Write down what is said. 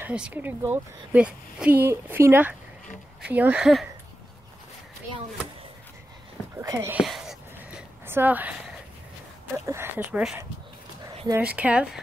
Scooter Gold with Fiona. Fiona. Okay, so there's Mersh. There's Kev.